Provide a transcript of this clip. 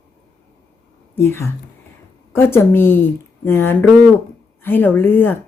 นี่ค่ะ ก็จะมีนะรูปให้เราเลือก